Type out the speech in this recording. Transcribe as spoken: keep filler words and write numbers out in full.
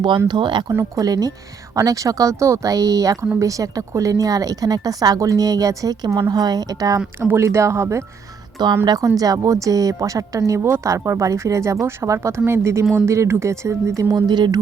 বন্ধ, এখনও খোলেনি। অনেক সকাল তো, তাই এখনও বেশি একটা খোলেনি। আর এখানে একটা ছাগল নিয়ে গেছে, কেমন হয় এটা বলি দেওয়া হবে। তো আমরা এখন যাব, যে প্রসাদটা নেব, তারপর বাড়ি ফিরে যাব। সবার প্রথমে দিদি মন্দিরে ঢুকেছে, দিদি মন্দিরে।